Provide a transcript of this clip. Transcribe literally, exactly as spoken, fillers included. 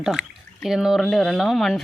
കേട്ടോ. ഇരുന്നൂറിന്റെ ഒരെണ്ണം വൺ.